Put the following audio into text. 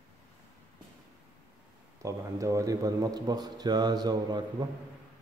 طبعا دواليب المطبخ جاهزة وراكبة.